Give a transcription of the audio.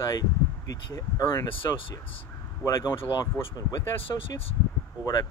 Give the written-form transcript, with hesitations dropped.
I earn an associate's, would I go into law enforcement with that associate's, or would I